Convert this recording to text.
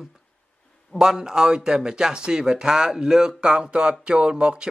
បន់ឲ្យតែម្ចាស់ស៊ីវត្ថាលើកកងទ័ពចូលមក។